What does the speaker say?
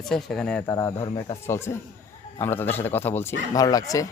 সেখানে তারা ধর্মের কাজ চলছে, আমরা তাদের সাথে কথা বলছি, ভালো লাগছে।